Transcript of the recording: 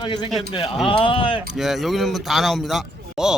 생겼네. 아. 예, 여기는 뭐 다 나옵니다.